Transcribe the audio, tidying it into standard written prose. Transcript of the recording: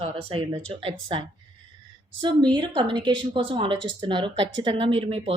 Taurus అయి ఉండొచ్చు, earth sign. So మీరు కమ్యూనికేషన్ కోసం ఆలోచిస్తున్నారు. ఖచ్చితంగా మీరు మీ